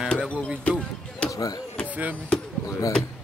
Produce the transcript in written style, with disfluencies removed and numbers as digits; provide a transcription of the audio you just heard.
Man, that's what we do. That's right. You feel me? That's right.